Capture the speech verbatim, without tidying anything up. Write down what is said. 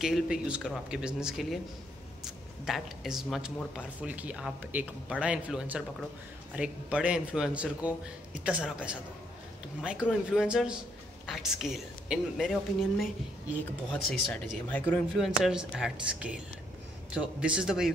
Scale पे use करो आपके बिजनेस के लिए। That is much more powerful कि आप एक बड़ा इन्फ्लुएंसर पकड़ो और एक बड़े इन्फ्लुएंसर को इतना सारा पैसा दो। तो micro influencers at scale, in मेरे ओपिनियन में ये एक बहुत सही स्ट्रैटेजी है, micro influencers at scale. So this is the way.